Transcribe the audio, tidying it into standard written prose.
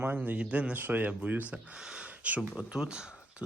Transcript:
Нормально. Єдине, що я боюся, щоб отут. Тут.